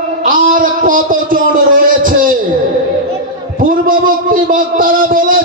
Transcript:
আর কতজন রয়েছে? পূর্ববর্তী বক্তারা বলে।